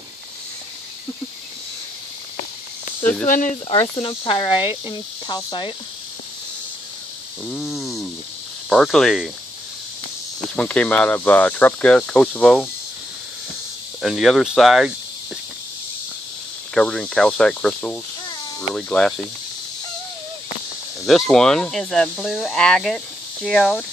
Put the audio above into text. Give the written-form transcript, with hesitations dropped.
This one is arsenopyrite and calcite. Ooh, sparkly. This one came out of Trepca, Kosovo. And the other side is covered in calcite crystals, really glassy. And this one is a blue agate geode.